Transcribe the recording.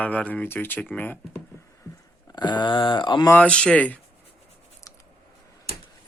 Verdim videoyu çekmeye. Ama şey.